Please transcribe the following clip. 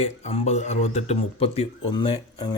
50 68 31.